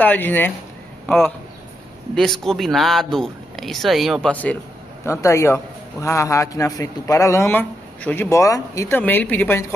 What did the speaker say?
Né? Ó, descombinado. É isso aí, meu parceiro. Então tá aí, ó, o hahaha aqui na frente do paralama. Show de bola. E também ele pediu pra gente